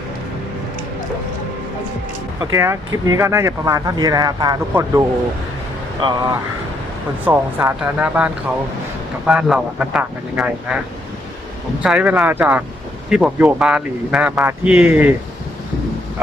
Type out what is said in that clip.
โอเคฮะคลิปนี้ก็น่าจะประมาณเท่านี้นะฮะพาทุกคนดู ขนส่งสาธารณะบ้านเขากับบ้านเราอ่ะมันต่างกันยังไงนะ ผมใช้เวลาจากที่ผมอยู่บาหลีนะมาที่